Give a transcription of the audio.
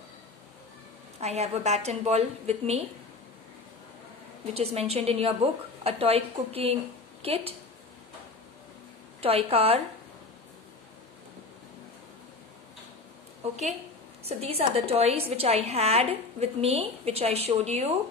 I have a bat and ball with me, which is mentioned in your book, a toy cooking kit, toy car. Okay, so these are the toys which I had with me, which I showed you.